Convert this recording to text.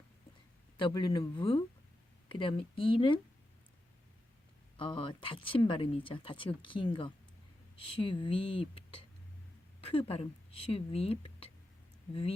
W는 V, 그 다음에 E는 닫힌 발음이죠. 닫히고 긴 거. Schwebt. 프 발음. Schwebt.